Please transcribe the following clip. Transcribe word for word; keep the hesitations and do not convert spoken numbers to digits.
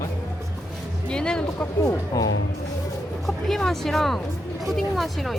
얘네는 똑같고 어. 커피 맛이랑 푸딩 맛이랑.